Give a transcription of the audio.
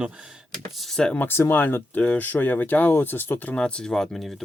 Все максимально, що я витягував, це 113 Вт мені.